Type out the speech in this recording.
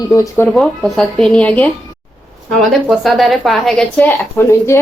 গোছ করব, প্রসাদ পেয়ে নিয়ে আগে। আমাদের প্রসাদ আরে পা হয়ে গেছে। এখন ওই যে।